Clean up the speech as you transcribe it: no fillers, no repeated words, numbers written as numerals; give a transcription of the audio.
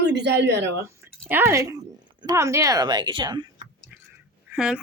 Güzel bir araba. Yani tam diğer arabaya geçelim. Hı.